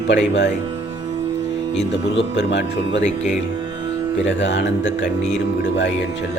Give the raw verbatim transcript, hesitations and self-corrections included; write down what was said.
படைவாய். இந்த முருகப்பெருமான் சொல்வதை கேள், பிறகு ஆனந்த கண்ணீரும் விடுவாய் என் செல்ல.